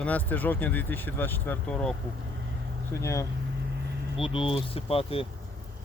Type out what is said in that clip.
12 жовтня 2024 року. Сьогодні буду сипати.